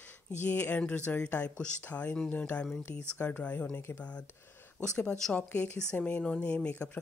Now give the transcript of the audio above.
ये and result type कुछ था इन डायमंड टीज़ का ड्राई होने के बाद। उसके बाद शॉप के एक हिस्से में इन्होंने मेकअप।